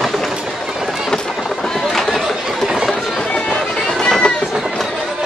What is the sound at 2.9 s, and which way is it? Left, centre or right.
Run, left.